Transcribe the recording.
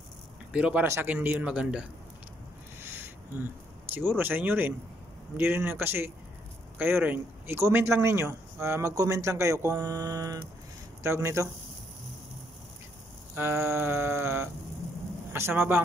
Pero para sa akin, hindi yun maganda. Siguro sa inyo rin. Hindi rin kasi kayo rin. I-comment lang ninyo. Mag-comment lang kayo kung tawag nito. Masama ba?